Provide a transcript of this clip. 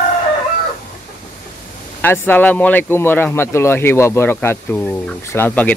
Assalamualaikum warahmatullahi wabarakatuh. Selamat pagi.